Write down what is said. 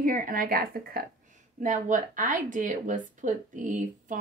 Here, and I got the cup. Now what I did was put the